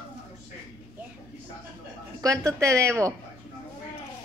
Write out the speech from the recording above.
¿Cuánto te debo?